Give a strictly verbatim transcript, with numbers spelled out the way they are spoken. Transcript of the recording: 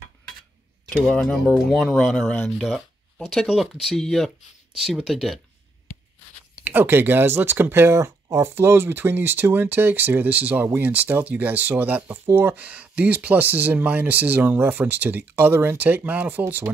To our number one runner, and uh, we'll take a look and see, uh, see what they did. Okay, guys, let's compare our flows between these two intakes. Here, this is our Weiand Stealth. You guys saw that before. These pluses and minuses are in reference to the other intake manifold. So